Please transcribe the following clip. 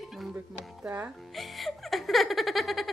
Vamos ver como é que tá.